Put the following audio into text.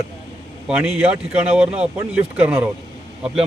पाणी या ठिकाणावरनं आपण लिफ्ट करणार आहोत. आपल्या.